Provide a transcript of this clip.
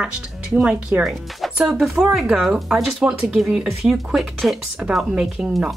To my keyring. So before I go, I just want to give you a few quick tips about making knots.